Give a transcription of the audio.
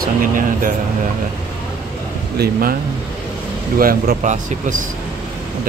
Anginnya ada 5, 2 yang beroperasi plus ada.